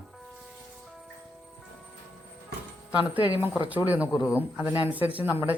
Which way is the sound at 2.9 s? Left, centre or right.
Right.